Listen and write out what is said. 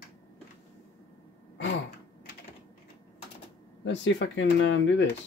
Oh. Let's see if I can do this.